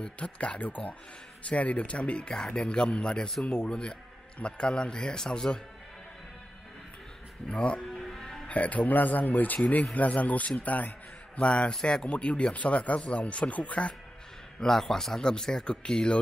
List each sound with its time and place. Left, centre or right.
0.0 s a man's voice: left
7.4 s a man's voice: left
7.9 s music: centre
8.5 s a man's voice: left
14.6 s speech: centre